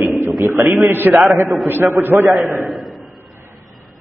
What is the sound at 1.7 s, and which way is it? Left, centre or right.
Speech, right.